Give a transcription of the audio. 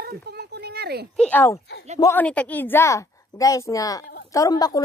Tiaw. Mo ni tag-iza. Guys nga karon ba ko.